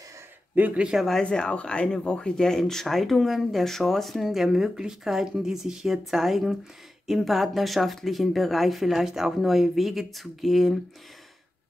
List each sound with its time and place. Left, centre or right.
0.6 s speech: right
0.9 s speech: centre
1.2 s speech: centre